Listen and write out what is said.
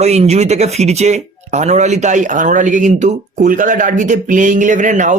Injury থেকে ফিরছে আনোয়ার আলী, তাই আনোয়ার আলীকে কিন্তু কলকাতা ডার্বিতে প্লেইং ইলেভেনে নাও।